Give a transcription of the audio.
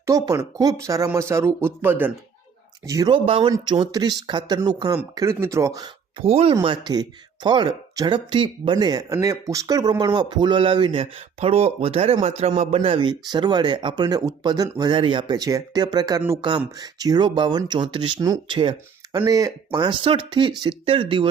તો પણ ખૂબ સારામાં સારું ઉત્પાદન. 05234 ખાતરનું કામ ખેડૂત મિત્રો, ફૂલમાંથી ફળ ઝડપથી બને અને પુષ્કળ પ્રમાણમાં ફૂલો લાવીને ફળો વધારે માત્રામાં બનાવી સરવાળે આપણને ઉત્પાદન વધારી આપે છે. તે પ્રકારનું કામ 05234નું છે અને 65થી 70 દિવસ.